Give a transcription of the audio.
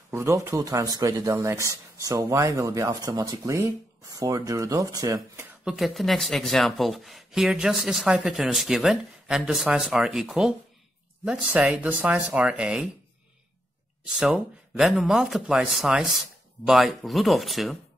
Root of 2 times greater than x. So y will be automatically 4 the root of 2. Look at the next example. Here just is hypotenuse given and the sides are equal. Let's say the sides are A. So when we multiply sides by root of 2,